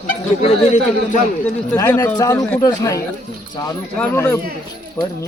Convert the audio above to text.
तिकडे गेले तिकडे चालू आहे. नाही नाही, चालू कुठंच नाही, चालू कुठं नाही. पण मी.